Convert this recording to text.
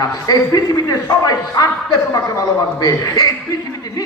এই পৃথিবীতে সবাই স্বার্থে তোমাকে ভালোবাসবে। এই পৃথিবীতে।